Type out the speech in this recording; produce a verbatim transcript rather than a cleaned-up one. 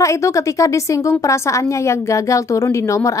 Itu ketika disinggung perasaannya yang gagal turun di nomor.